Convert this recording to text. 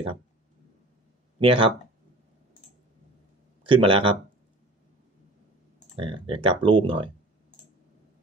ครับ เนี่ยครับ ขึ้นมาแล้วครับ เดี๋ยวกลับรูปหน่อย